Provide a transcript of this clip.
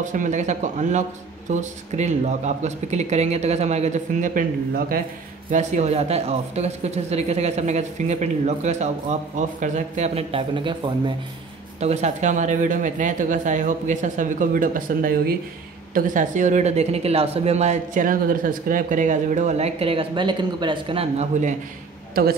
Option मिलता है आपको unlock to screen lock, आपको उस पर क्लिक करेंगे तो कैसे हमारा जो फिंगरप्रिंट लॉक है वैसे ही हो जाता है ऑफ। तो कैसे कुछ इस तरीके से कैसे अपने कैसे फिंगरप्रिंट लॉक कैसे ऑफ कर सकते हैं अपने टेक्नो के फ़ोन में। तो कैसे आज का हमारे वीडियो में इतना है। तो कैसे I hope कैसा सभी को वीडियो पसंद आई होगी। तो कैसे ऐसी और वीडियो देखने के लिए आप सभी हमारे चैनल को जरूर सब्सक्राइब करेगा, वीडियो को लाइक करेगा, बेल आइकन को प्रेस करना ना भूलें। तो।